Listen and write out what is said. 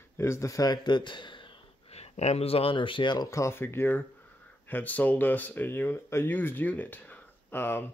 Is the fact that Amazon or Seattle Coffee Gear had sold us a used unit.